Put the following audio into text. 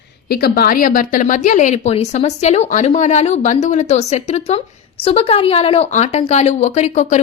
ఇక భార్యాభర్తల మధ్య లేనిపోని సమస్యలు, అనుమానాలు, బంధువులతో శత్రుత్వం, శుభకార్యాలలో ఆటంకాలు, ఒకరికొకరు.